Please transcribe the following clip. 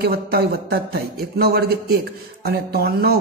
વત્તા હોય વત્તા જ થાય. એકનો વર્ગ એક અને ત્રણનો.